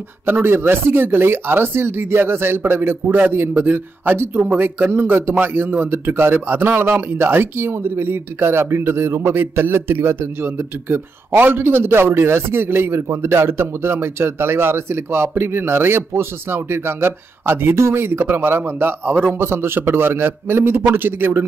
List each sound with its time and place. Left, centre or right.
0.3 s a man's voice: right
19.4 s a man's voice: right